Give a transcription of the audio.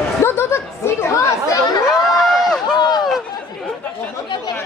No, don't say to her. Say.